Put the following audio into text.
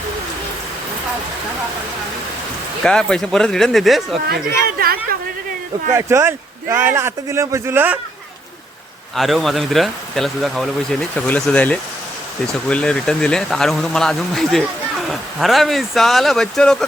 काय पैसे परत रिटर्न देतेस? ओके. काय चल, काय आता दिलं पैसे तुला. आरव माझा मित्र, त्याला सुद्धा खावायला पैसे आले, शकूला सुद्धा आले, ते शकूला रिटर्न दिले. तर आरव म्हणतो मला अजून पाहिजे. हरामी साला बच्चे लोक.